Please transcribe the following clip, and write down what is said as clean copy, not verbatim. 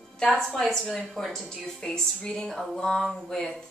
That's why it's really important to do face reading along with